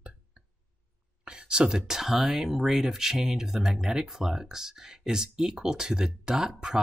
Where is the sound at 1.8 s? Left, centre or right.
Centre.